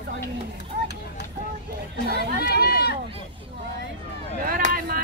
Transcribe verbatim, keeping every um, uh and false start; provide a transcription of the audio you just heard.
Good eye, Mike.